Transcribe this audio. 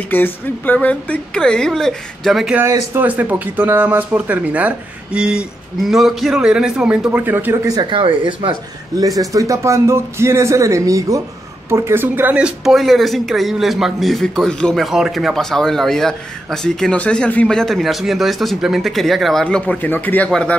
Que es simplemente increíble. Ya me queda esto, este poquito nada más por terminar. Y no lo quiero leer en este momento porque no quiero que se acabe. Es más, les estoy tapando quién es el enemigo porque es un gran spoiler, es increíble, es magnífico, es lo mejor que me ha pasado en la vida. Así que no sé si al fin vaya a terminar subiendo esto, simplemente quería grabarlo porque no quería guardar.